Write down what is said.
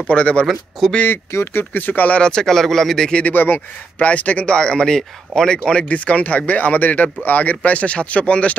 পরাতে পারবেন। খুবই কিউট কিউট কিছু কালার আছে, কালারগুলো আমি দেখিয়ে দিব এবং প্রাইসটা কিন্তু মানে অনেক অনেক ডিসকাউন্ট থাকবে। আমাদের এটার আগের প্রাইসটা 750।